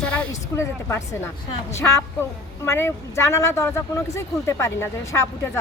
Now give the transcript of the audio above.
তারা স্কুলে যেতে পারছে না, সাপ মানে জানালা দরজা কোনো কিছুই খুলতে পারি না যে সাপ উঠে।